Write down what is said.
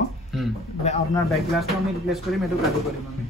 আপোনাৰ বেক গ্লাছটো আমি ৰিপ্লেচ কৰিম, এইটো কাটি কৰিম আমি।